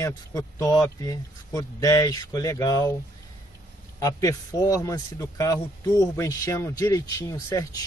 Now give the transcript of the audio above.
Ficou top, ficou 10, ficou legal. A performance do carro, o turbo enchendo direitinho, certinho.